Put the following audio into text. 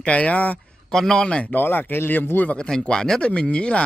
Cái con non này, đó là cái niềm vui và cái thành quả nhất đấy. Mình nghĩ là.